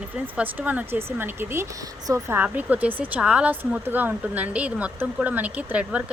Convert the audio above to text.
Friends, first one వచ్చేసి మనకి ఇది. సో ఫ్యాబ్రిక్ వచ్చేసి చాలా స్మూత్గా ఉంటుందండి. ఇది మొత్తం కూడా మనకి థ్రెడ్ వర్క్.